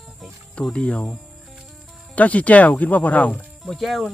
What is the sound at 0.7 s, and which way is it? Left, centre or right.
Speech, left.